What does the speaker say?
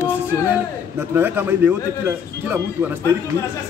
Constitutionnel, na tunaweka kama ile yote kila mtu anastahili.